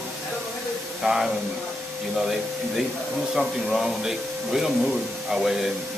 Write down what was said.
Time and they do something wrong, we don't move away and.